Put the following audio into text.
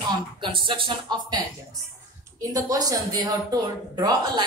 On construction of tangents. In the question they have told draw a line.